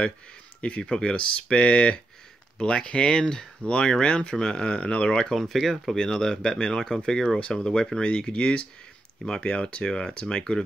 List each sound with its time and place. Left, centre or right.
0.6 s speech: left
5.4 s speech: centre
5.9 s speech: centre